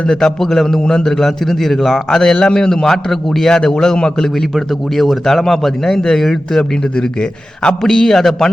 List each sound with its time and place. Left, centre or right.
0.1 s a man's voice: left
1.5 s a man's voice: centre
4.5 s a man's voice: centre
6.6 s a man's voice: left
7.8 s a man's voice: centre